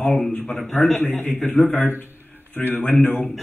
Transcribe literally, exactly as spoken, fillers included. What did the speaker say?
Hollands, but apparently he could look out through the window.